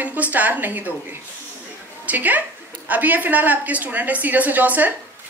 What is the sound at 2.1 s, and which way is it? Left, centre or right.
A woman's voice, right.